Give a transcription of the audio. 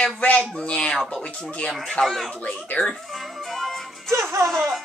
They're red now, but we can get them colored later.